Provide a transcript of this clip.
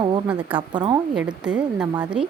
ஊறினதுக்கப்புறம் எடுத்து இந்த மாதிரி.